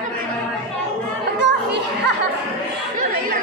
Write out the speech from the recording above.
Coffee.